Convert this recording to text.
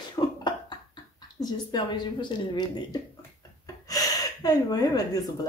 J'espère ما يشوفوش الفيديو. المهم هادي زبله.